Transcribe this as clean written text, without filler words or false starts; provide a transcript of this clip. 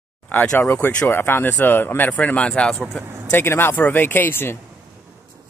All right, y'all, real quick short. I found this, I'm at a friend of mine's house. We're taking him out for a vacation.